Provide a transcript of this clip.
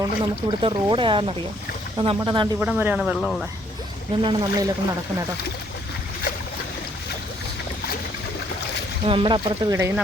അതുകൊണ്ട് നമുക്ക് ഇവിടുത്തെ റോഡ് ഏതാണെന്നറിയാം. അപ്പോൾ നമ്മുടെ നാണ്ട് ഇവിടം വരെയാണ് വെള്ളമുള്ളത്. അതുകൊണ്ടാണ് നമ്മളിതിലൊക്കെ നടക്കുന്നത് കേട്ടോ. നമ്മുടെ അപ്പുറത്തെ വീട്. ഇതിന്.